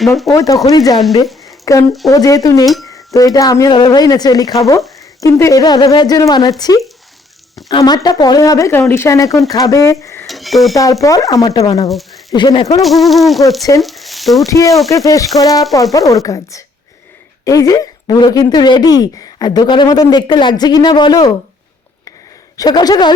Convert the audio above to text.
এবং ও তখনই জানবে, কারণ ও যেহেতু নেই, তো এটা আমি আর দাদাভাই ন্যাচারালি খাবো। কিন্তু এটা দাদাভাইয়ের জন্য বানাচ্ছি, আমারটা পরে হবে, কারণ রিশান এখন খাবে, তো তারপর আমারটা বানাবো। রিশান এখনও ঘুমু ঘুমু করছেন, তো উঠিয়ে ওকে ফ্রেশ করা পরপর ওর কাজ। এই যে পুরো কিন্তু রেডি, আর দোকানের মতন দেখতে লাগছে কি না বলো? সকাল সকাল।